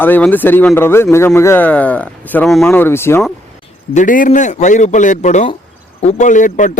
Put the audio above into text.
அதை வந்து சரி பண்ணுறது மிக மிக சிரமமான ஒரு விஷயம். திடீர்னு வயிறு உப்பல் ஏற்படும். உப்பல் ஏற்பட்ட.